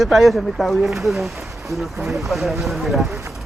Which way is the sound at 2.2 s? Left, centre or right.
Centre.